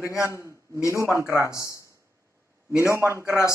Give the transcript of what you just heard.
Dengan minuman keras. Minuman keras.